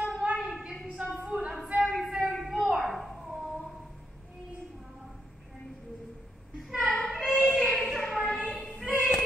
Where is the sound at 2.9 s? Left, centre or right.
Centre.